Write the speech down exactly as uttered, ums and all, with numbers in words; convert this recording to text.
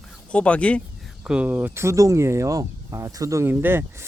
호박이 그 두 동이에요. 아, 두 동인데.